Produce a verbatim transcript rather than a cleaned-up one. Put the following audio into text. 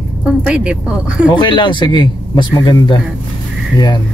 Kung pwede po. Okay lang, sige. Mas maganda. Ayan.